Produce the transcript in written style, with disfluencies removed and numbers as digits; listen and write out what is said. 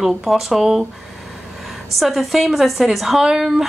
Little bottle. So the theme, as I said, is home.